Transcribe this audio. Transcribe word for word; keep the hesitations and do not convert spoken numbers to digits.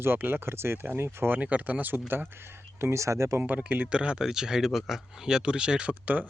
जो आपल्याला खर्च येते. आणि फवारणी करतानासुद्धा तुम्ही साध्या पंपावर केली तर आता त्याची हाईट बघा, या तुरीची हाईट फक्त.